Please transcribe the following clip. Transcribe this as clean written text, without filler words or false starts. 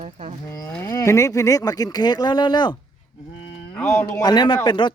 พี่นิกพี่นิกมากินเค้กแล้วเร็วเร็ว เอาลุงมา อันนี้มันเป็นรส